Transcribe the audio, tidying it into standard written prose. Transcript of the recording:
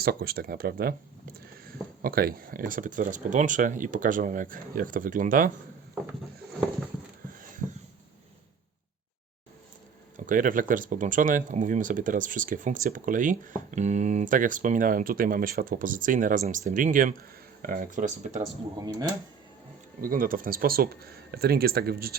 Wysokość tak naprawdę. Ok, ja sobie to teraz podłączę i pokażę Wam, jak to wygląda. Ok, reflektor jest podłączony. Omówimy sobie teraz wszystkie funkcje po kolei. Tak jak wspominałem, tutaj mamy światło pozycyjne razem z tym ringiem, które sobie teraz uruchomimy. Wygląda to w ten sposób. Ten ring jest, tak jak widzicie,